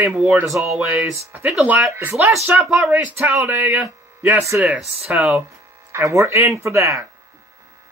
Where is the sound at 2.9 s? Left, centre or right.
Right.